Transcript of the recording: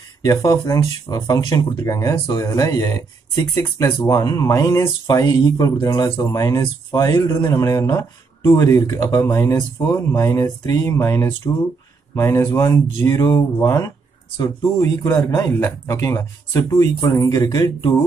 F of function கொடுத்துருக்காங்க. So அதில் 6x plus 1 minus 5 equal கொடுத்துருக்காங்களா? ஸோ மைனஸ் ஃபைவ்லேருந்து நம்ம என்ன 2 வரை இருக்குது. அப்போ -4 -3 -2 -1 0 1. ஸோ 2 ஈக்குவலாக இருக்குன்னா இல்லை. ஓகேங்களா? ஸோ 2 ஈக்குவல் இங்கே இருக்குது, 2.